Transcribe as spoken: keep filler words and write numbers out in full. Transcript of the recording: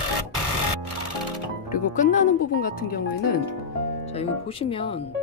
그리고 끝나는 부분 같은 경우에는 자, 여기 보시면.